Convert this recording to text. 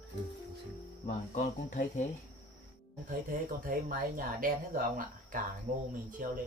Ừ, Vâng, con cũng thấy thế. Con thấy thế, con thấy mái nhà đen hết rồi ông ạ. Cả ngô mình treo lên.